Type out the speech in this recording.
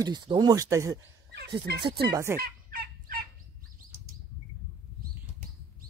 있어. 너무 멋있다. 색 좀 봐, 색.